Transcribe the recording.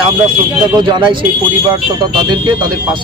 আমরা শ্রদ্ধা জানাই সেই পরিবার তথা তাদেরকে, তাদের পাশে।